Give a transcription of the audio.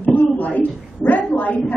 Blue light. Red light.